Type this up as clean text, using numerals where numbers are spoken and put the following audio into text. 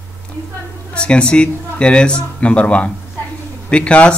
As you can see, there is number 1 because.